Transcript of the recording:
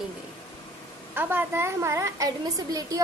गई। अब आता है हमारा एडमिसिबिलिटी।